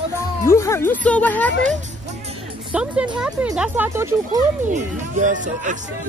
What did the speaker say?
You heard? You saw what happened? Something happened. That's why I thought you called me. Yes, so.